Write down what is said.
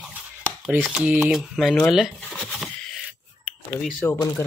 और इसकी मैनुअल है। और अभी इसे ओपन कर।